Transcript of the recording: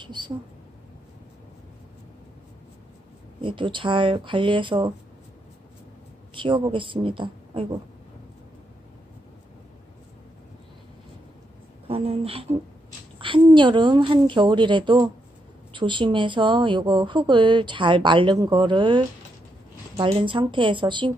해서 얘도 잘 관리해서 키워보겠습니다. 아이고, 나는 한여름 한겨울이라도 조심해서 요거 흙을 잘 마른 거를 마른 상태에서.